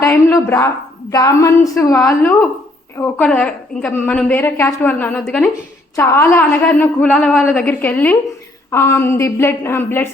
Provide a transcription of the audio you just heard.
టైంలో బ్రాహ్మణ్స్ వాళ్ళు ఒక, ఇంకా మనం వేరే క్యాస్ట్ వాళ్ళని అనొద్దు కానీ చాలా అణగారిన కులాల వాళ్ళ దగ్గరికి వెళ్ళి the blood.